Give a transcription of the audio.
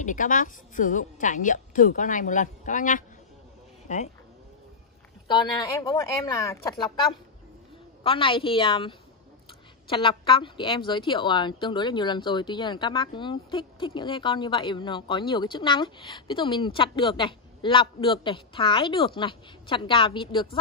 Để các bác sử dụng trải nghiệm thử con này một lần các bác nhá. Đấy. Còn em có một em là chặt lọc cong. Con này thì chặt lọc cong thì em giới thiệu tương đối là nhiều lần rồi. Tuy nhiên các bác cũng thích những cái con như vậy, nó có nhiều cái chức năng ấy. Ví dụ mình chặt được này, lọc được này, thái được này, chặt gà vịt được.